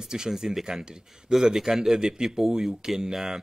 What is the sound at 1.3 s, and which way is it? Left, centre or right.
A man's voice, centre.